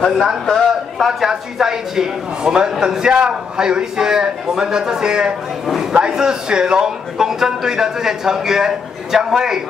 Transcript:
很难得大家聚在一起，我们等下还有一些我们的这些来自雪隆公证队的这些成员将会。